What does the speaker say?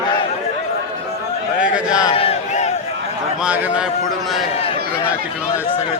लय गजा, माग नाही, पुढं नाही, इकडं नाही, तिकडं नाही, सगळे.